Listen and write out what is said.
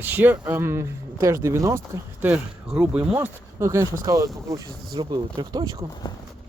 Ще теж 90, теж грубий мост. Ну, звісно, сказали, покруче зробили трьохточку.